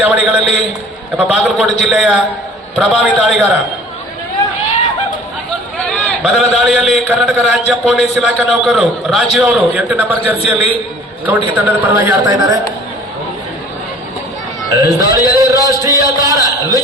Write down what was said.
ಪಂದ್ಯಾವಳಿಗಳಲ್ಲಿ ನಮ್ಮ ಬಾಗಲಕೋಟೆ ಜಿಲ್ಲೆಯ ಪ್ರಭಾವಿ ದಾಳಿಗಾರ. ಮೊದಲ ದಾಳಿಯಲ್ಲಿ ಕರ್ನಾಟಕ ರಾಜ್ಯ ಪೊಲೀಸ್ ಇಲಾಖೆ ನೌಕರರು ರಾಜೀವ್ ಅವರು 8 ನಂಬರ್ ಜೆರ್ಸಿಯಲ್ಲಿ ಕೌಂಟಿ ತಂಡದ ಪರವಾಗಿ ಆಡ್ತಾ ಇದ್ದಾರೆ. ದಾಳಿಯಲ್ಲಿ ರಾಷ್ಟ್ರೀಯ ತಾರ.